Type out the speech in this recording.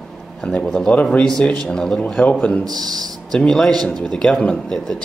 And that with a lot of research and a little help and stimulation through the government, that the